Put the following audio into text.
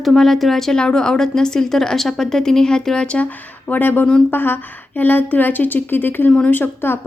तुम्हाला तिळाचे लाडू आवडत नसतील तर अशा पद्धतीने ह्या तिळाच्या वड्या बनवून पहा. ह्याला तिळाची चिक्की देखील म्हणू शकतो आपण.